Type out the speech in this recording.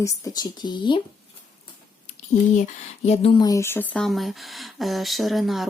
Вистачить її. І я думаю, що саме ширина.